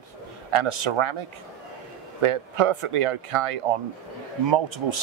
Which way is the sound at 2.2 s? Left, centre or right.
Right.